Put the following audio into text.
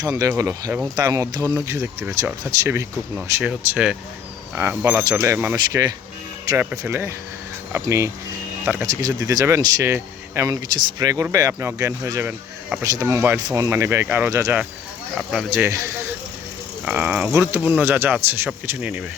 সন্দেহ হলো এবং তার মধ্যে অন্য কিছু দেখতে পেয়েছে, অর্থাৎ সে ভিক্ষুক নয়, সে হচ্ছে বলা চলে মানুষকে ট্র্যাপে ফেলে। আপনি তার কাছে কিছু দিতে যাবেন, সে এমন কিছু স্প্রে করবে আপনি অজ্ঞান হয়ে যাবেন, আপনার সাথে mobile phone, money bag, আরও যা যা আপনার যে গুরুত্বপূর্ণ যা যা আছে সব কিছু নিয়ে নেবে।